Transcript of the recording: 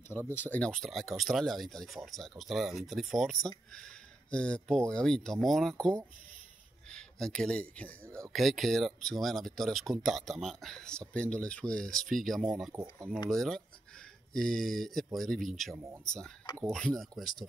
In Australia, ecco, Australia ha vinta di forza, ecco, Australia ha vinta di forza, poi ha vinto a Monaco, anche lì, ok, che era secondo me una vittoria scontata, ma sapendo le sue sfighe a Monaco non lo era, e poi rivince a Monza con questo.